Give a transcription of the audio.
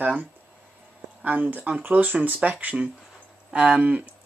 And on closer inspection,